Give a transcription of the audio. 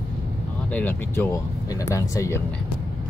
Đó, đây là cái chùa, đây là đang xây dựng nè.